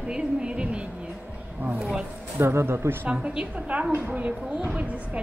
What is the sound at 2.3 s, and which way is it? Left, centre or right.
Speech, right.